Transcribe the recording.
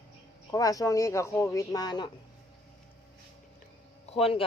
เพราะว่าช่วงนี้ก็โควิดมาเนาะ คนก็